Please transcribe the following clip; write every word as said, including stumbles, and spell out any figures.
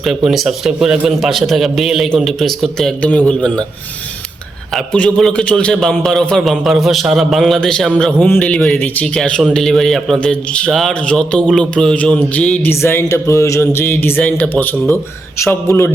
Subscribe করে subscribe করে রাখবেন, পাশে থাকা বেল আইকনটি প্রেস করতে একদমই ভুলবেন না। আর পুজো উপলক্ষে চলছে bumper offer, bumper offer সারা বাংলাদেশে আমরা হোম ডেলিভারি দিচ্ছি, cash on delivery. আপনাদের যার যতগুলো প্রয়োজন, যেই ডিজাইনটা প্রয়োজন, যেই ডিজাইনটা পছন্দ, সবগুলো।